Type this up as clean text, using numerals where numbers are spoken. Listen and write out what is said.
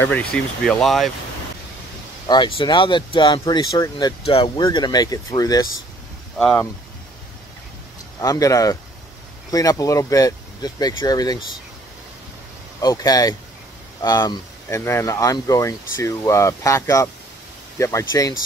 Everybody seems to be alive. All right, so now that I'm pretty certain that we're going to make it through this, I'm going to clean up a little bit, just make sure everything's okay. And then I'm going to pack up, get my chainsaw.